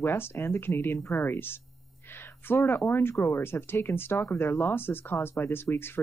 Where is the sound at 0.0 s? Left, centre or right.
Left.